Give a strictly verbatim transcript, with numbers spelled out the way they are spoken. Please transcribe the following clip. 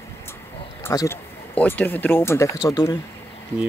Als ik het ooit durven dromen dat ik het zou doen.